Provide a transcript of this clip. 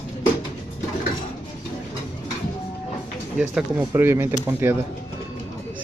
Ya está como previamente punteada.